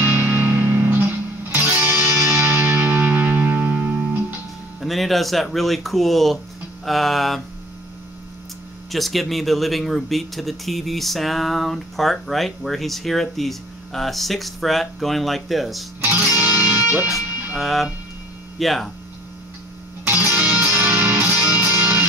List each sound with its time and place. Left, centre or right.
0.0 s music: right
4.7 s speech: centre
8.9 s speech: centre
16.0 s music: right
17.6 s speech: centre
20.1 s music: right